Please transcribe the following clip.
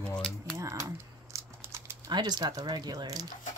one. Yeah. I just got the regular.